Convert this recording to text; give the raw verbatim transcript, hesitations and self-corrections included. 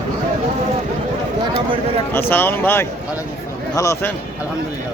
আসসালামু আলাইকুম ভাই, ভালো আছেন? আলহামদুলিল্লাহ।